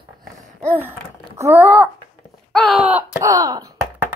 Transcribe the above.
Grr. Ah, ah.